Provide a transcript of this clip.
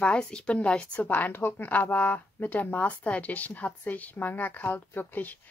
Weiß, ich bin leicht zu beeindrucken, aber mit der Master Edition hat sich Manga Cult wirklich